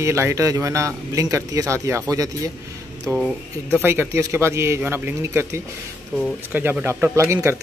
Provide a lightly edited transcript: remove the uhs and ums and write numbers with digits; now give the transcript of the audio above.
ये लाइट जो है ना ब्लिंक करती है, साथ ही ऑफ हो जाती है। तो एक दफ़ा ही करती है, उसके बाद ये जो है ना ब्लिंक नहीं करती। तो इसका जब adapter plug in करते